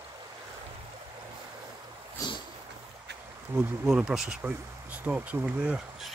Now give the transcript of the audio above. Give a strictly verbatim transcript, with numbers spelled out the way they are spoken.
Load, load of Brussels sprout stalks over there. Just